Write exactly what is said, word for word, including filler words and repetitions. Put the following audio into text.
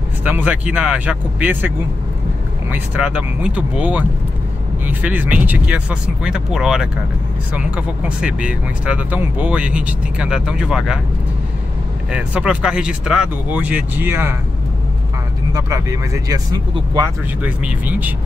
Estamos aqui na Jacu-Pêssego, uma estrada muito boa. Infelizmente aqui é só cinquenta por hora, cara. Isso eu nunca vou conceber. Uma estrada tão boa e a gente tem que andar tão devagar. É, só pra ficar registrado, hoje é dia... Ah, não dá pra ver, mas é dia cinco de quatro de dois mil e vinte.